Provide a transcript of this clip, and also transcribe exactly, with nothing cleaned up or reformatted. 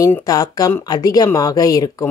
தாக்கம் அதிகமாக இருக்கும்.